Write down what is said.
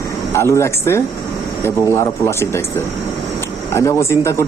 আলু রাখছে এবং আরো প্লাস্টিক রাখছে। আমি এখন চিন্তা।